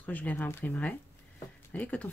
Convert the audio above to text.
Je les réimprimerai. Vous voyez, quand on